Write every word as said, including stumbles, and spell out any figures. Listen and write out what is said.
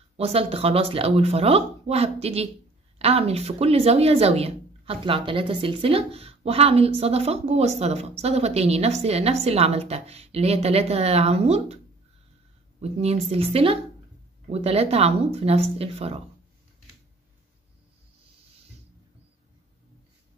وصلت خلاص لأول فراغ، وهبتدي أعمل في كل زاوية زاوية. هطلع تلاتة سلسلة وهعمل صدفة جوه الصدفة، صدفة تاني نفس نفس اللي عملتها اللي هي تلاتة عمود واتنين سلسلة وتلاتة عمود في نفس الفراغ.